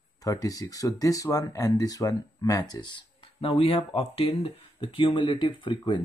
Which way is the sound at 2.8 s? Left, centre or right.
Left.